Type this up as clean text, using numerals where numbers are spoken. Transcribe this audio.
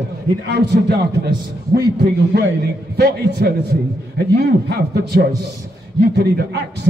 In outer darkness, weeping and wailing for eternity. And you have the choice. You can either accept